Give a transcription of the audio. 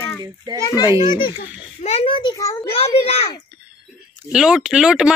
भाई। मैंने दिखाऊं। लूट लूट।